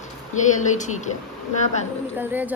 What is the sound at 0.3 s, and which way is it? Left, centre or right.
Speech, left.